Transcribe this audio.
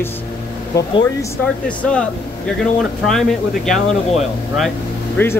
Before you start this up, you're gonna wanna prime it with a gallon of oil, right? Reason